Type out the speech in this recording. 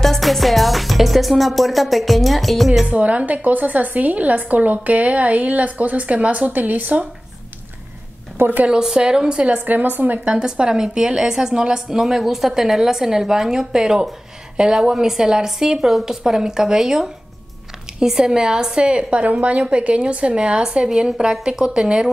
Que se abre. Esta es una puerta pequeña y mi desodorante, cosas así, las coloqué ahí, las cosas que más utilizo. Porque los serums y las cremas humectantes para mi piel, esas no me gusta tenerlas en el baño, pero el agua micelar sí, productos para mi cabello. Y se me hace, para un baño pequeño, se me hace bien práctico tener